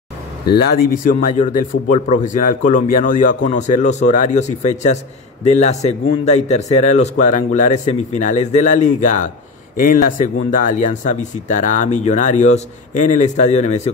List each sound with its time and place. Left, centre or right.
0.5 s a man's voice: left